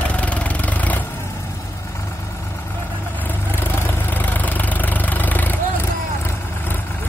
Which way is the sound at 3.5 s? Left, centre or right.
Left.